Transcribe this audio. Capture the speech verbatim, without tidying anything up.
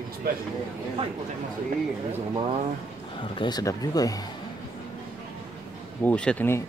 Harganya sedap juga ya. Buset, ini.